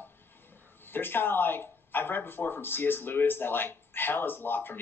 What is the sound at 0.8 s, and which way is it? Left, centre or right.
A man's voice, left.